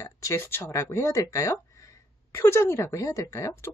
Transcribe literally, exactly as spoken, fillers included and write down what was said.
제스처라고 해야 될까요? 표정이라고 해야 될까요?